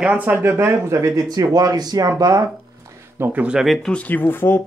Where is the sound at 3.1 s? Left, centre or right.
Right.